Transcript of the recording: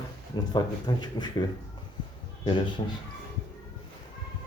Mutfaklıktan çıkmış gibi. Görüyorsunuz.